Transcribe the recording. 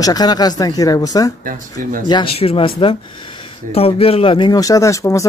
O'sha qanaqasidan kerak bo'lsa, Yaxshi firmasi. Yaxshi firmasidan topib beriladi. Menga o'xshab adashib qolmasa.